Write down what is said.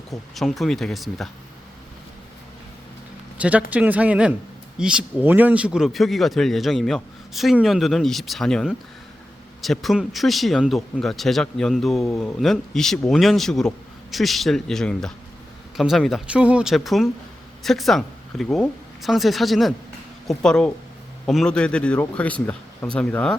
정품이 되겠습니다. 제작증 상에는 25년식으로 표기가 될 예정이며 수입 연도는 24년, 제품 출시 연도, 그러니까 제작 연도는 25년식으로 출시될 예정입니다. 감사합니다. 추후 제품 색상 그리고 상세 사진은 곧바로 업로드 해드리도록 하겠습니다. 감사합니다.